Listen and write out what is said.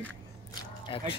Action.